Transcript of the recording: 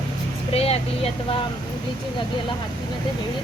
Spray ಆಗಲಿ ಅಥವಾ bleaching ಆಗಲಿ ಎಲ್ಲ ಹಾಕ್ತೀವಿ ಅಂತ ಹೇಳಿ.